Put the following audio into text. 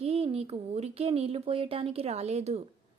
నీకు ఊరికే నీళ్లు పోయటానికి రాలేదు.